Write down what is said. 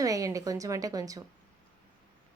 వేయండి, కొంచెం అంటే కొంచెం.